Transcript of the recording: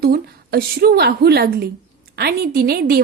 अश्रू वाहू लागले आणि तिने.